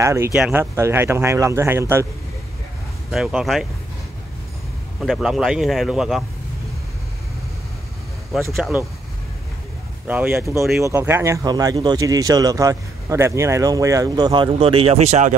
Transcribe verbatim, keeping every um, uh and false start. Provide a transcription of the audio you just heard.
Cả y chang hết, từ hai trăm hai mươi lăm tới hai trăm tư mươi. Đây bà con thấy nó đẹp lộng lẫy như thế này luôn bà con, quá xuất sắc luôn. Rồi bây giờ chúng tôi đi qua con khác nhé. Hôm nay chúng tôi chỉ đi sơ lược thôi, nó đẹp như thế này luôn. Bây giờ chúng tôi thôi chúng tôi đi ra phía sau cho.